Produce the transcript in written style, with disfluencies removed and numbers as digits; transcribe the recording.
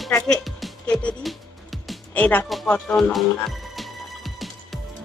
এটাকে কেটে দিই। এই দেখো কত নোংরা।